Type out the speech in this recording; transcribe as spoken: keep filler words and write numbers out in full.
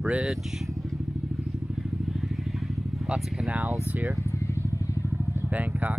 Bridge. Lots of canals here in Bangkok.